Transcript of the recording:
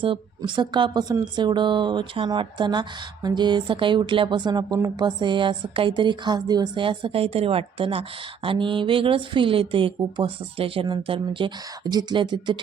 सकाळपासूनच एवढं छान वाटतं ना, म्हणजे सकाळी उठल्यापासून आपण उपवास आहे, असं काहीतरी खास दिवस आहे असं काहीतरी वाटतं ना, आणि वेगळंच फील येतं एक उपवास असल्याच्या नंतर. म्हणजे जिथल्या तिथे.